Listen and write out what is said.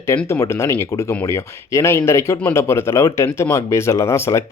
10th மட்டும்தான் நீங்கள் கொடுக்க முடியும். ஏன்னா இந்த ரெக்ரூட்மெண்ட்டை பொறுத்தளவு 10th mark பேஸில் தான் செலக்ட்.